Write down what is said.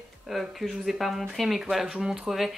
Que je vous ai pas montré mais que voilà, je vous montrerai.